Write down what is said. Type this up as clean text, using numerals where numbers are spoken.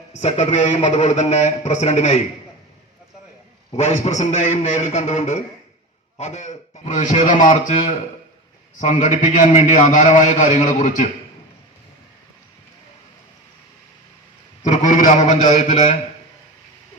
സെക്രട്ടറിയെയും അതുപോലെ തന്നെ പ്രസിഡന്റിനെയും വൈസ് പ്രസിഡന്റിനെയും നേരിൽ കണ്ടുകൊണ്ട് അത് പ്രതിഷേധ മാർച്ച് സംഘടിപ്പിക്കാൻ വേണ്ടി ആധാരമായ കാര്യങ്ങളെക്കുറിച്ച് തൃക്കൂർ ഗ്രാമപഞ്ചായത്തിലെ.